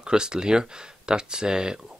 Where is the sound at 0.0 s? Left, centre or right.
Centre.